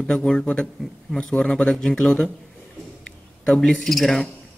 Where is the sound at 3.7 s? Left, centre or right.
Centre.